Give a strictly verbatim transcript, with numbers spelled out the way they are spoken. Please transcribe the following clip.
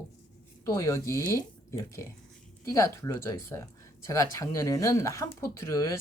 또 여기 이렇게 띠가 둘러져 있어요. 제가 작년에는 한 포트를